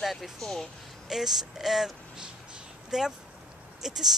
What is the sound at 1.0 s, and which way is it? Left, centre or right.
Speech, centre.